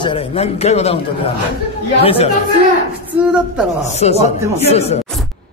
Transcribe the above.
じゃない。何回もダウン取ってたんで。ですよね。普通だったら終わってます。そうですよ。